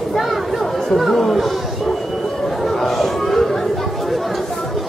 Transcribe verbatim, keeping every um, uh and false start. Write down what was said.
Ils sont beaux, hein.